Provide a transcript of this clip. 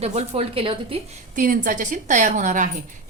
Double fold केल्यावरती ती 3 इंचाची अशी तयार होणार आहे.